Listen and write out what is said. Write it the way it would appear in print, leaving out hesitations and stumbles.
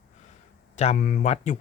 จำวัดอยู่